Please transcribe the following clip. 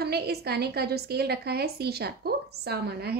हमने इस गाने का जो स्केल रखा है सी शार्प को सा माना है।